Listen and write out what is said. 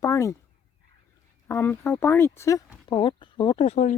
પાણી, આમ પાણી જ છે, વોટર.